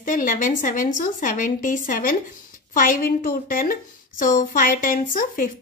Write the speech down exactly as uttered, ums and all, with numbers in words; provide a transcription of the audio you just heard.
Eleven sevens seventy seven, five into ten, so five tens fifty.